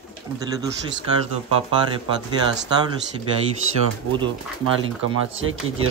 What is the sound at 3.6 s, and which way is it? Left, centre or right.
Speech, right.